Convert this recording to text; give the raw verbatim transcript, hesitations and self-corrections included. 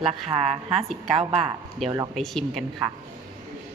ราคา ห้าสิบเก้า บาท เดี๋ยวลองไปชิมกันค่ะ